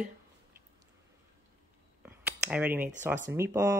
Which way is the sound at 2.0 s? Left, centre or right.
Centre.